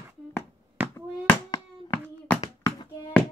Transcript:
When we were together.